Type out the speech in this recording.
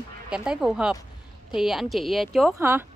Cảm thấy phù hợp thì anh chị chốt ha.